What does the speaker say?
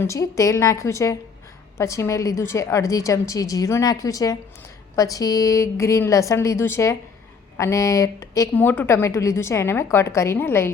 ચમચી તેલ નાખ્યું છે. પછી મેં લીધું છે અડધી ચમચી જીરું નાખ્યું છે. પછી ગ્રીન લસણ લીધું છે અને એક મોટું ટમેટું લીધું છે, એને મેં કટ કરીને લઈ.